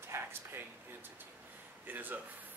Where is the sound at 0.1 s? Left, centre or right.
Right.